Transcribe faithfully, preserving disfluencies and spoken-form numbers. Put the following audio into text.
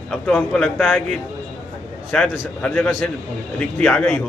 अब तो हमको लगता है कि शायद हर जगह से रिक्ति आ गई हो।